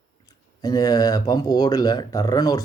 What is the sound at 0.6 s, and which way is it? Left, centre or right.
Speech, centre.